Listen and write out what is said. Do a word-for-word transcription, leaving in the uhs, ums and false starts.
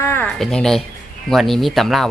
เป็นยังไงงวดนี้มีตำรา